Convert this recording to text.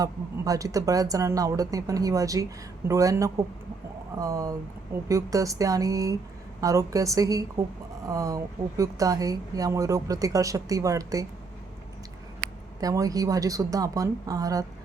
भाजी तर बऱ्याच जणांना आवडत नाही, पण ही भाजी डोळ्यांना खूप उपयुक्त असते आणि आरोग्यासही खूप उपयुक्त आहे. यामुळे रोगप्रतिकारशक्ती वाढते. त्यामुळे ही भाजीसुद्धा आपण आहारात.